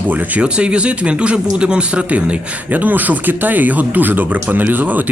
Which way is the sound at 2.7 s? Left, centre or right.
Right.